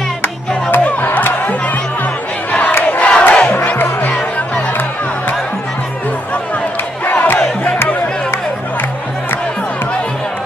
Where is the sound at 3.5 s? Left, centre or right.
Left.